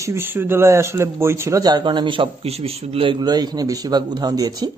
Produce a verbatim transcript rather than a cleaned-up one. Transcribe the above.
বিশ্ববিদ্যালয়ে আসলে বই ছিল, যার কারণে আমি সব কৃষি বিশ্ববিদ্যালয়গুলো এখানে বেশিরভাগ উদাহরণ দিয়েছি।